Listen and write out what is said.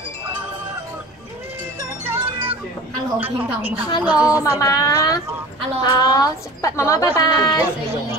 Hello，听到吗？ Hello，妈妈。 Hello，好，妈妈拜拜。